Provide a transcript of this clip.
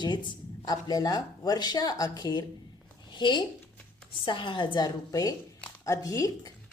म्हणजेच आपल्याला वर्षाअखेर हे 6,000 रुपये अधिक.